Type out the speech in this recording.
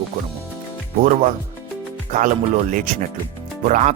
కొనుము. పూర్వ కాలములో లేచినట్లు.